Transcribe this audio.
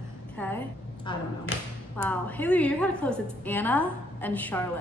Okay. I don't know. Wow. Haley, you're kind of close. It's Anna and Charlotte.